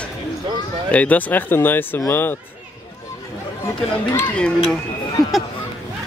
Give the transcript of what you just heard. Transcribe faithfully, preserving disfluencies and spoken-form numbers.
Hey, dat is echt een nice maat. Moet ik een biertje you know.